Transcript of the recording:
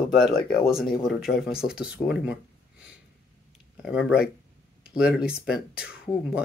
Bad, like I wasn't able to drive myself to school anymore. I remember I literally spent 2 months.